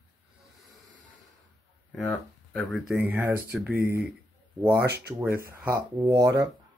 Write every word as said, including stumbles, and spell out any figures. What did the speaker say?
Yeah, everything has to be washed with hot water.